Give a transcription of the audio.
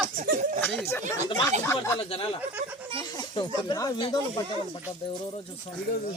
అంత బాగా గుర్తుపడతారు జనాల. వీడియోలు పట్టాలి, పట్టద్దు, ఎవరెవరో చూస్తాం.